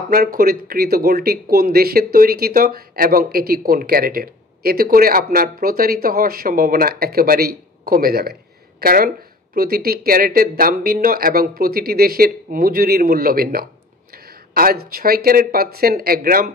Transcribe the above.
আপনার খরিদকৃত গোল্ডটি কোন দেশের তৈরিকৃত এবং এটি কোন ক্যারেটের। এতে করে আপনার প্রতারিত হওয়ার সম্ভাবনা একেবারেই কমে যাবে, কারণ প্রতিটি ক্যারেটের দাম ভিন্ন এবং প্রতিটি দেশের মজুরির মূল্য ভিন্ন। আজ 6 ক্যারেট পাচ্ছেন 1 গ্রাম।